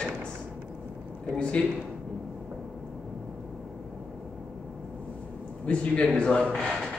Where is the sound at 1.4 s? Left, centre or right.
Left.